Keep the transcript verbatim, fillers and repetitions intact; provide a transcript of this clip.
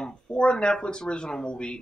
For a Netflix original movie,